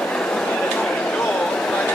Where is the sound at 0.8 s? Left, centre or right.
Centre.